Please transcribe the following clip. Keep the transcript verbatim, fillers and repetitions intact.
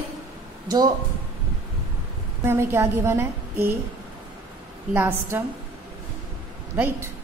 जो हमें क्या गिवन है, ए last term, right.